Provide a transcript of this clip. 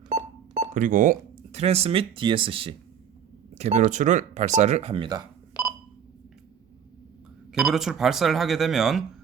그리고 Transmit DSC 개별 호출을 발사를 합니다. 개별 호출 발사를 하게 되면